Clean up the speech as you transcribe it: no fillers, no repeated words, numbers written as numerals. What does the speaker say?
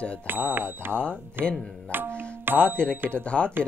Dha dha dhinna dha tirakita dha.